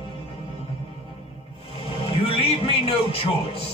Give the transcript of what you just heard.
You leave me no choice.